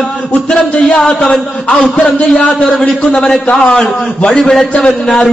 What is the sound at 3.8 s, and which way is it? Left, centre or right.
Speech, centre.